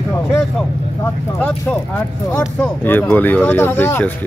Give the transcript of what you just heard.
600, 700, 800, 800। ये बोली हो रही है, अब देखिए इसकी।